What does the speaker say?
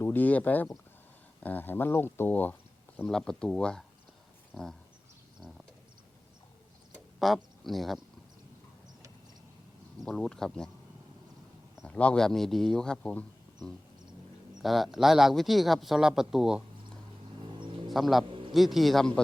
ดูดีไป ให้มันลงตัวสำหรับประตู ปั๊บนี่ครับ บรูดครับเนี่ยล็อกแบบนี้ดีอยู่ครับผม ก็หลายหลากวิธีครับสำหรับประตู สำหรับวิธีทำประ